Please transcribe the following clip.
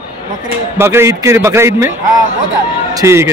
बकरे ईद में? हाँ, बहुत। ठीक है।